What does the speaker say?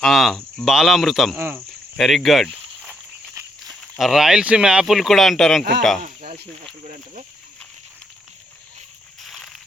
Balamrutham. Very good. Rayalaseema apple కూడా అంటారు అనుకుంటా. రాయలసీమ యాపిల్ కూడా అంటారు.